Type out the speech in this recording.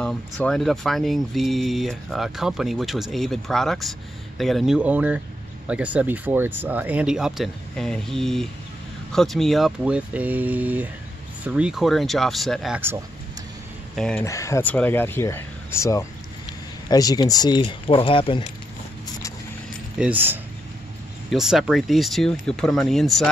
So I ended up finding the company, which was Aavid Products. They got a new owner. Like I said before, it's Andy Upton, and he hooked me up with a 3/4 inch offset axle, and that's what I got here. So as you can see, what'll happen is you'll separate these two, you'll put them on the inside.